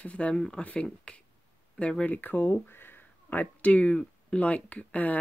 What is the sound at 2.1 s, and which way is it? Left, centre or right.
Speech, left.